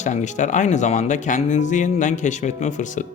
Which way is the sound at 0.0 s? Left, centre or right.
Centre.